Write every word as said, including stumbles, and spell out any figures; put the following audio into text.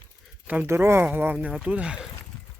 Там дорога головне, а тут.